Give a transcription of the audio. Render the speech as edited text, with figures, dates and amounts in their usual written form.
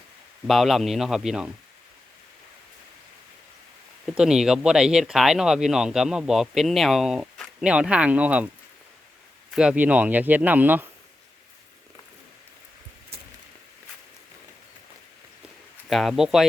บ่าวลำนี้เนาะครับพี่น้อง คือตัวนี้ก็บ่ได้เฮ็ดขายเนาะครับพี่น้องก็มาบอกเป็นแนวทางเนาะครับ เพื่อพี่น้องอยากเฮ็ดนำเนาะ ก็บ่ค่อย